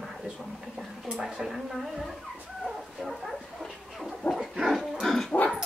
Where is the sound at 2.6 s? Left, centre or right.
Centre.